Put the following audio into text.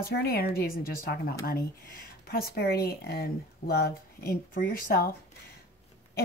Prosperity energy isn't just talking about money. Prosperity and love for yourself.